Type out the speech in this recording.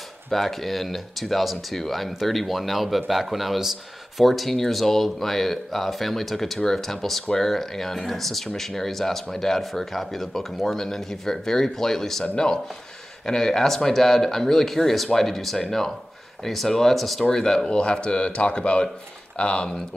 Back in 2002. I'm 31 now, but back when I was 14 years old, my family took a tour of Temple Square, and sister missionaries asked my dad for a copy of the Book of Mormon, and he very politely said no. And I asked my dad, I'm really curious, why did you say no? And he said, well, that's a story that we'll have to talk about.